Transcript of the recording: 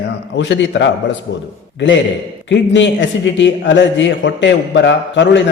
ಔಷಧಿ ತರ ಬಳಸಬಹುದು. ಗೆಳೆಯರೆ, kidney, acidity, allergy, ಹೊಟ್ಟೆ ಉಬ್ಬರ, ಕರುಳಿನ.